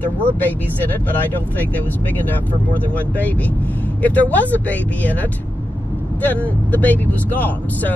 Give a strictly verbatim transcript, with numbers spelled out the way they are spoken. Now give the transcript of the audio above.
There were babies in it, but I don't think that was big enough for more than one baby. If there was a baby in it, then the baby was gone. So.